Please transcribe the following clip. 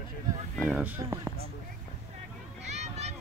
Maiashi.